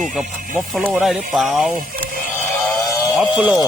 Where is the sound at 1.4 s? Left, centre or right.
Centre.